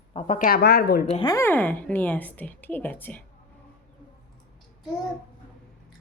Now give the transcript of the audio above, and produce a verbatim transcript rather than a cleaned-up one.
পাপাকে আবার বলবে, হ্যাঁ, নিয়ে আসতে। ঠিক আছে।